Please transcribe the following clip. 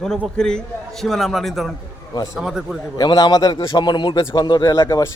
দোনো পক্ষেরই সীমানা আমরা নির্ধারণ আমাদের করে দেবো। এমন আমাদের একটা সম্মান মূল পেয়েছে খন্দর এলাকাবাসী।